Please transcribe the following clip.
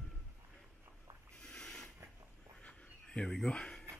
Here we go.